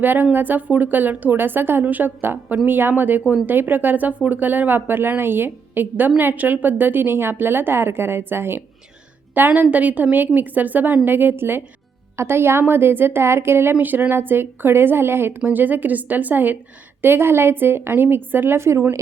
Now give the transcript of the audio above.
हिरव्या रंगाचा food colour थोडासा घालू शकता, पण मी यामध्ये कोणत्याही प्रकारचा फूड कलर वापरला नाही आहे. एकदम नॅचरल पद्धतीने हे आपल्याला तयार करायचं आहे. त्यानंतर इथं मी एक मिक्सरचं भांडं घेतलं आहे. आता यामध्ये जे तयार केलेल्या मिश्रणाचे खडे झाले आहेत, म्हणजे जे क्रिस्टल्स आहेत, ते घालायचे आणि मिक्सरला फिरवून.